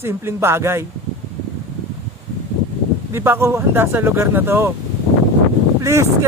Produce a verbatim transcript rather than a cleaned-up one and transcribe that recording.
Simpleng bagay. Di pa ako handa sa lugar na to. Please,